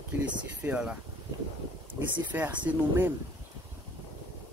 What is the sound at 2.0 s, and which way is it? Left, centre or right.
Speech, right.